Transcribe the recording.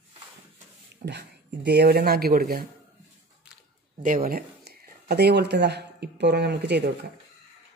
ഇതേപോലെ ഒന്നാക്കി കൊടുക്കുക. ഇതേപോലെ അതേപോലെ തന്നെ ഇപ്പുറം നമുക്ക് ചെയ്ത് കൊടുക്കാം.